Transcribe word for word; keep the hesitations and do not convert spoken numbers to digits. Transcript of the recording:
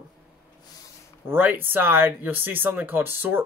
Right side, you'll see something called sort.